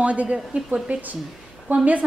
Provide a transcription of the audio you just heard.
Almôndega e porpetinho. Com a mesma